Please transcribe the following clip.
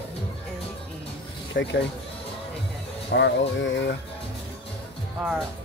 U-A-N. K-K. K-K. R-O-L-L. R.